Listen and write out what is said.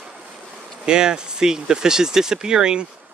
Yeah, see, the fish is disappearing.